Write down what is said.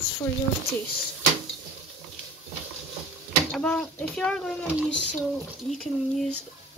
For your taste. About if you are going to use salt, you can use.